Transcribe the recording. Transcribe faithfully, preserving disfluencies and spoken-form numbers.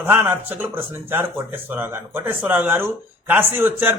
ప్రధాన అర్చకులు ప్రశ్నించారు కోటేశ్వరరావు గారిని. కోటేశ్వరరావు గారు కాశీ వచ్చారు.